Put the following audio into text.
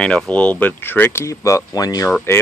Kind of a little bit tricky, but when you're